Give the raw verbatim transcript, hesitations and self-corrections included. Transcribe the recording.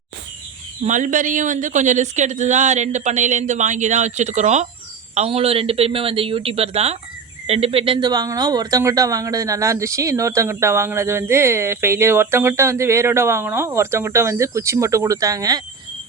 மல்பெரியும் வந்து கொஞ்சம் ரிஸ்க் எடுத்து தான் ரெண்டு பண்ணையிலேருந்து வாங்கி தான் வச்சுருக்குறோம். அவங்களும் ரெண்டு பேருமே வந்து யூடியூபர் தான். ரெண்டு பேர்ட்டேருந்து வாங்கினோம். ஒருத்தவங்கள்ட்ட வாங்கினது நல்லா இருந்துச்சு, இன்னொருத்தவங்கள்ட்ட வாங்கினது வந்து ஃபெயிலியர். ஒருத்தவங்கள்ட்ட வந்து வேரோட வாங்கினோம், ஒருத்தவங்கள்ட்ட வந்து குச்சி மட்டும் கொடுத்தாங்க.